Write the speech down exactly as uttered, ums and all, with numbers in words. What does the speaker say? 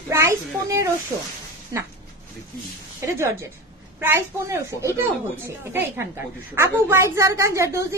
Price পনেরোশো। না, এটা জর্জেট, প্রাইস পনেরোশো। এটাও হচ্ছে, এটা এখানকার। আপু, হোয়াইট জারকান জারদৌজি।